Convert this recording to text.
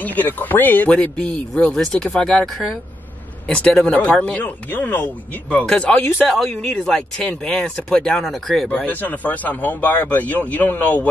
You get a crib. Would it be realistic if I got a crib instead of an apartment? You don't know, bro. Because all you said, all you need is like 10 bands to put down on a crib, right? Especially on the first time home buyer, but you don't know.